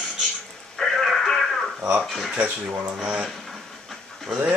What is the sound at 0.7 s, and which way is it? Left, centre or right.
Radio, centre.